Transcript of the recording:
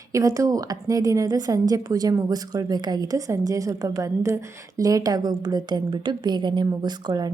ಇವತ್ತು 10ನೇ ದಿನದ ಸಂಜೆ ಪೂಜೆ ಮುಗಿಸ್ಕೊಳ್ಬೇಕಾಗಿತ್ತು. ಸಂಜೆ ಸ್ವಲ್ಪ ಬಂದು ಲೇಟ್ ಆಗೋಗ್ಬಿಡುತ್ತೆ ಅಂದ್ಬಿಟ್ಟು ಬೇಗನೆ ಮುಗಿಸ್ಕೊಳ್ಳೋಣ.